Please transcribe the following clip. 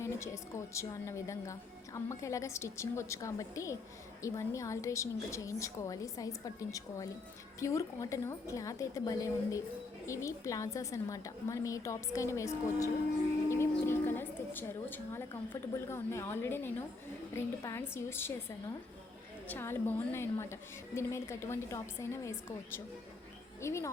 చేసుకోవచ్చు అన్న విధంగా. అమ్మకి ఎలాగ స్టిచ్చింగ్ వచ్చు కాబట్టి ఇవన్నీ ఆల్టరేషన్ ఇంకా చేయించుకోవాలి, సైజ్ పట్టించుకోవాలి. Pure cotton cloth అయితే భలే ఉంది. ఇవి ప్లాజాస్ అనమాట, మనం ఏ టాప్స్కైనా వేసుకోవచ్చు. ఇవి 3 కలర్స్ తెచ్చారు, చాలా కంఫర్టబుల్గా ఉన్నాయి. ఆల్రెడీ నేను 2 ప్యాంట్స్ యూస్ చేశాను, చాలా బాగున్నాయి అనమాట. దీని మీద ఎటువంటి టాప్స్ అయినా వేసుకోవచ్చు. ఇవి.